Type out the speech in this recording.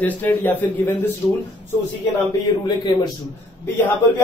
Suggested या फिर given this rule, सो उसी के नाम पे ये रूल है, क्रेमर्स रूल। यहाँ पर भी।